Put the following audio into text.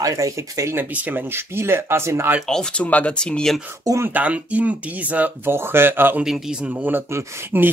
Zahlreiche Quellen ein bisschen mein Spielearsenal aufzumagazinieren, um dann in dieser Woche und in diesen Monaten nicht